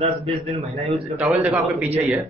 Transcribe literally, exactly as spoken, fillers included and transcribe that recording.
दस बीस दिन महीना यूज करते। टॉवल देखो आपके पीछे ही है।